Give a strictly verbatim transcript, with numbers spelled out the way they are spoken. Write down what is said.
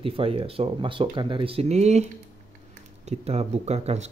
Rectifier. So masukkan dari sini, kita bukakan.